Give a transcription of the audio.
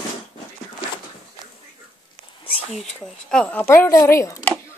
It's huge collection. Oh, Alberto Del Rio.